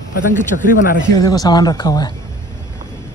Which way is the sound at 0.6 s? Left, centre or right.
Left.